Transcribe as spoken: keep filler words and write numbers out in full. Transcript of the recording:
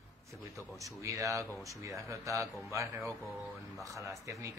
Circuito con subida, con subida rota, con barro, con bajadas técnicas.